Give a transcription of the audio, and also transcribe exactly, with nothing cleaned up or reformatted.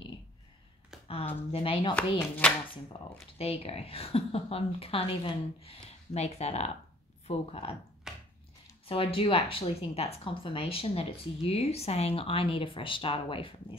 You. Um, there may not be anyone else involved. There you go. I can't even make that up. Fool card. So I do actually think that's confirmation that it's you saying, I need a fresh start away from this.